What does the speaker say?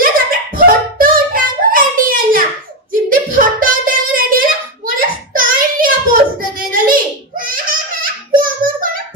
ତାପରେ ଫଟୋ ଉଠେଇବାକୁ ରେଡି ହେଲା। ଯେମିତି ଫଟୋ ଉଠେଇବାକୁ ରେଡି ହେଲା, ମୁଁ ଗୋଟେ ଷ୍ଟାଇଲିଆ ପୋଜଟେ ଦେଇଦେଲି।